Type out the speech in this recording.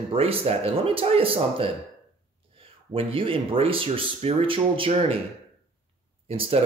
Embrace that. And let me tell you something. When you embrace your spiritual journey instead